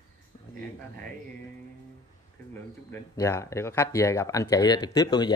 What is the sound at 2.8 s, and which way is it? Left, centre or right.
Speech, centre.